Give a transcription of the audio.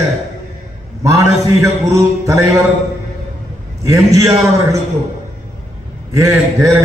மானசீக குரு தலைவர் எம்ஜிஆர் அவர்களுக்கும், ஏன் ஜெயலலிதா.